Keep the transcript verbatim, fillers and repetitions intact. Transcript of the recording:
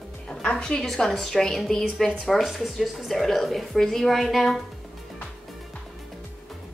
I'm actually just gonna straighten these bits first, 'cause just 'cause they're a little bit frizzy right now.